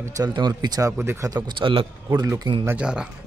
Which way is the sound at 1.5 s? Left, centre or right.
Right.